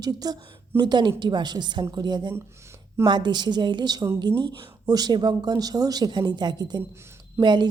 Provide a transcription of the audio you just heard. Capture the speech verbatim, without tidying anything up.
যুক্ত নূতন একটি বাসস্থান করিয়া দেন। মা দেশে যাইলে সঙ্গিনী ও সেবকগণ সহ সেখানেই থাকিতেন। ম্যালেরিয়া।